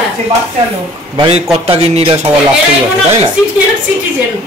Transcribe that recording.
বাচ্চা লোক। বাড়ির কর্তা গিন্নিরা সবার লাস্টেই বসে, তাই না? Senior citizen.